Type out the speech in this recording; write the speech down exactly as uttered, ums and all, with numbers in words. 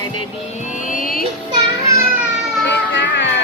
Ada di Pizza.